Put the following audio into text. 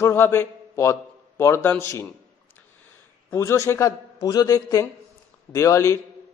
কঠোরভাবে পর্দানসীন। পুজো দেখতেন দেওয়ালির।